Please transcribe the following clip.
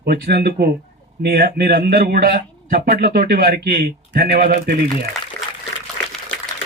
వచ్చినందుకు మీరందరూ కూడా చప్పట్లతోటి వారికి ధన్యవాదాలు తెలియజేయాలి.